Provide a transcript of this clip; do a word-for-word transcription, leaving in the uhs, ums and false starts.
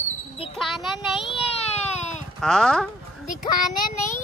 दिखाना नहीं है। हाँ? दिखाना नहीं।